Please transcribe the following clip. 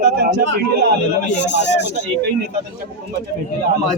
त्यांच्या भेटीला आलेला नाही. भाजपचा एकही नेता त्यांच्या कुटुंबाच्या भेटीला आलेला.